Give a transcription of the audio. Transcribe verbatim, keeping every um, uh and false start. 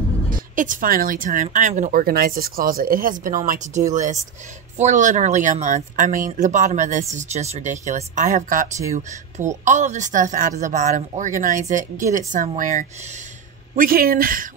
It's finally time. I am gonna organize this closet. It has been on my to-do list for literally a month. I mean, the bottom of this is just ridiculous. I have got to pull all of the stuff out of the bottom, organize it, get it somewhere. We can.